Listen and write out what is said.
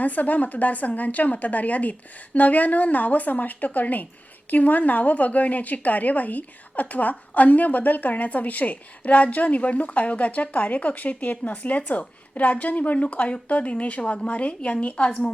विधानसभा मतदारसंघांच्या मतदार यादीत नव्यानं नावं समाविष्ट करणे किंवा नावं वगळण्याची कार्यवाही अथवा अन्य बदल करण्याचा विषय राज्य निवडणूक आयोगाच्या कार्यकक्षेत येत नसल्याचं राज्य निवडणूक आयुक्त दिनेश वाघमारे यांनी आज.